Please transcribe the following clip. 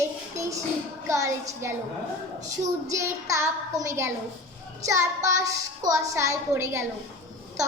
দেখতেই শীতকাল এসে গেল, সূর্যের তাপ কমে গেল, চারপাশ কুয়াশায় ভরে গেল।